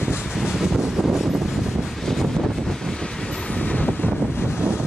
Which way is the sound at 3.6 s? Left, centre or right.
Left.